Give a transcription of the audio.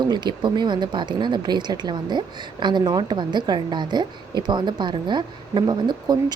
உங்களுக்கு எப்போவுமே வந்து பார்த்திங்கன்னா அந்த ப்ரேஸ்லெட்டில் வந்து அந்த நாட்டு வந்து கழண்டாது. இப்போ வந்து பாருங்கள், நம்ம வந்து கொஞ்சம்.